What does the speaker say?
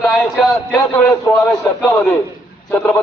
रायाच्या त्याच वेळेस 16व्या शतकामध्ये छत्रपती.